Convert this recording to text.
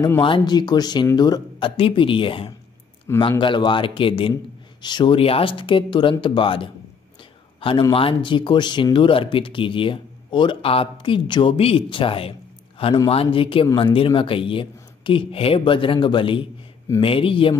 हनुमान जी को सिंदूर अति प्रिय है। मंगलवार के दिन सूर्यास्त के तुरंत बाद हनुमान जी को सिंदूर अर्पित कीजिए और आपकी जो भी इच्छा है हनुमान जी के मंदिर में कहिए कि हे बजरंगबली, मेरी ये।